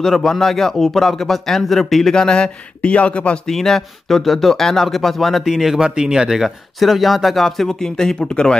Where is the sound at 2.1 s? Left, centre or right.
Centre.